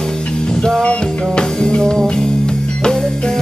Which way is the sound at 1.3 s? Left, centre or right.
Left.